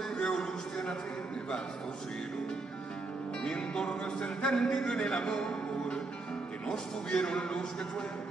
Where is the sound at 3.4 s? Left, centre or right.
Centre.